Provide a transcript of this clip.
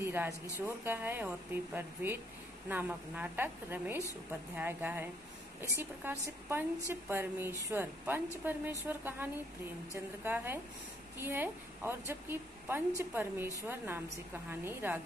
राजकिशोर का है और पेपर वेट नामक नाटक रमेश उपाध्याय का है। इसी प्रकार से पंच परमेश्वर कहानी प्रेमचंद्र का है की है और जबकि पंच परमेश्वर नाम से कहानी।